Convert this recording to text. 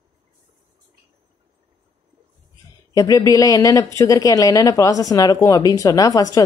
எப்படி எப்படியெல்லாம் என்னென்ன சுகர் கேனில் என்னென்ன ப்ராசஸ் நடக்கும் அப்படின்னு சொன்னால், ஃபஸ்ட்டு.